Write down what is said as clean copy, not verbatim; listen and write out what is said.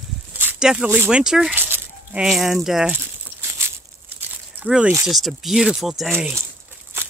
Definitely winter, and really just a beautiful day.